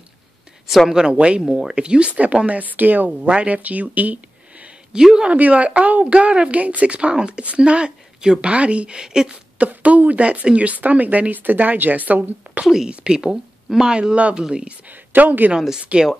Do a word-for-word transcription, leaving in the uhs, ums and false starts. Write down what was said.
So I'm gonna weigh more. If you step on that scale right after you eat, you're gonna be like, oh God, I've gained six pounds. It's not your body. It's the food that's in your stomach that needs to digest. So please, people, my lovelies, don't get on the scale.